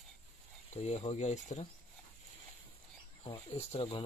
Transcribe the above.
तो ये हो गया इस तरह, और इस तरह घुमा।